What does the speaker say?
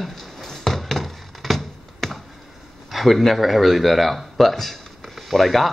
I would never ever leave that out. But what I got